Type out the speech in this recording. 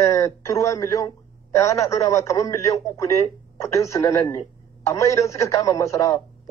3 million, ana ɗora ma kamar miliyan 3 ne kuɗin su na nan ne. Amma idan suka kama masara.